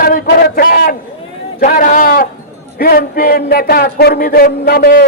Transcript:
করেছেন, যারা বিএনপির নেতা কর্মীদের নামে।